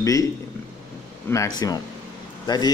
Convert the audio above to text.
Be maximum. That